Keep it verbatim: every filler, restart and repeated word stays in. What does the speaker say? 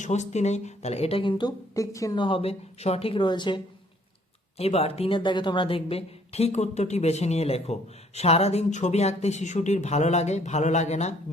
স্বস্তি নেই, তাহলে এটা কিন্তু টিক চিহ্ন হবে, সঠিক রয়েছে। এবার তিনের দাগে তোমরা দেখবে ঠিক উত্তরটি বেছে নিয়ে লেখো। সারাদিন ছবি আঁকতে শিশুটির ভালো লাগে, ভালো লাগে না।